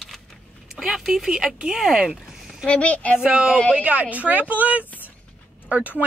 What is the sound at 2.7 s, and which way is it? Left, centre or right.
Speech, left.